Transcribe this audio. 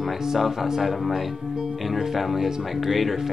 Myself outside of my inner family is my greater family.